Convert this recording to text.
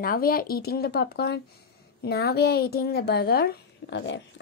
Now we are eating the popcorn. Now we are eating the burger. Okay.